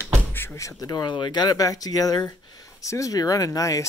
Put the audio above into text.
Make sure we shut the door all the way. Got it back together. Seems to be running nice.